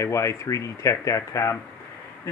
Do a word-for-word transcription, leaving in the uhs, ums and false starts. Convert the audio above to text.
Y three D tech dot com.